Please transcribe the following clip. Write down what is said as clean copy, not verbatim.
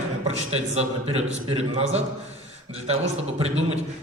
Прочитать зад наперед и спереду назад, для того, чтобы придумать.